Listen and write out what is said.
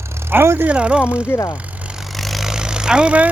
เอาที่ล่ะ ลองมึงที่ล่ะ เอาไป